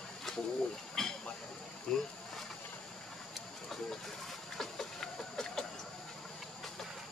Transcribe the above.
អូយ។